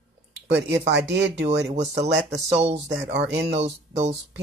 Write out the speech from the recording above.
But if I did do it, it was to let the souls that are in those